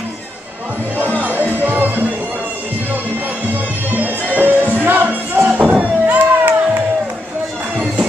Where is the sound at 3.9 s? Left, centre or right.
Right.